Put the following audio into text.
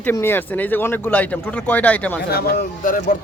Item নিয়ে আসছেন, এই যে অনেকগুলো আইটেম, টোটাল কয়টা আইটেম আছে? আমার দ্বারা?